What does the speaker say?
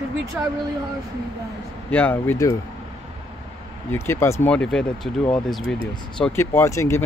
We try really hard for you guys. Yeah, we do. You keep us motivated to do all these videos. So keep watching, giving.